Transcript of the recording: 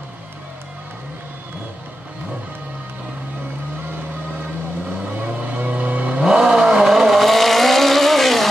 (no speech)